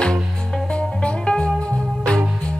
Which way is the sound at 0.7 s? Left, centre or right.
Left.